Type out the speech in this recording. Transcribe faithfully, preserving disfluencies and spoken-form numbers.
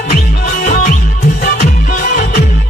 (no speech)